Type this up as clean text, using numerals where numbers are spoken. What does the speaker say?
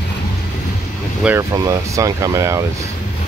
The glare from the sun coming out is